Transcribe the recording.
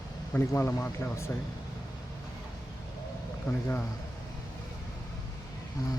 పనికిమాల మాటలే వస్తాయి. కనుక.